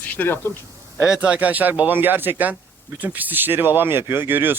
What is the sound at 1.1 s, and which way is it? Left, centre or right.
Speech, centre.